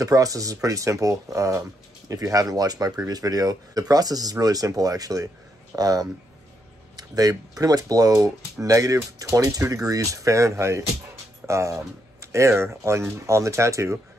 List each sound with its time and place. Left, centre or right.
0.0 s speech: right